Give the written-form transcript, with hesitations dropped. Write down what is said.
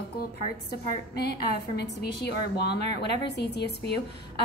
Local parts department for Mitsubishi or Walmart, whatever's easiest for you.